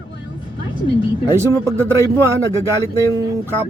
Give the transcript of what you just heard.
Vitamin B3. Ayusin mo pagdadrive mo ha, nagagalit na yung kapwa.